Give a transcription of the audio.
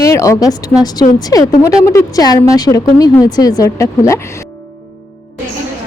August মাস চলছে, তো মোটামুটি 4 মাস এরকমই হয়েছে রিসর্টটা খোলা।